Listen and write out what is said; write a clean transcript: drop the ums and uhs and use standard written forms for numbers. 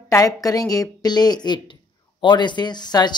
Type करेंगे play it और इसे सर्च।